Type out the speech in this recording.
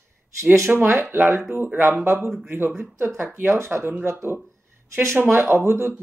যে সময় লালটু রামবাবুর গৃহভৃত্য থাকিয়াও সাধনরত, সে সময় অবধূত।